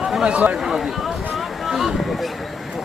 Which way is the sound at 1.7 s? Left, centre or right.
Centre.